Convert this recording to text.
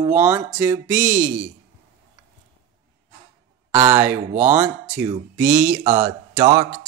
Want to be? I want to be a doctor.